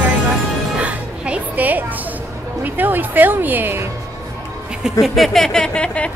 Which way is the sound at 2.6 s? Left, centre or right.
Right.